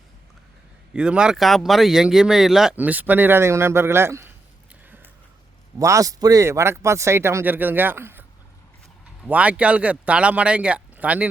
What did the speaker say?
இது மாதிரி காப்பு மரம் எங்கேயுமே இல்லை, மிஸ் பண்ணிடாதீங்க நண்பர்களே. வாஸ்துப்படி வடக்கு பார்த்து சைட் அமைஞ்சிருக்குதுங்க. வாய்க்காலுக்கு தலைமடைங்க, தண்ணி.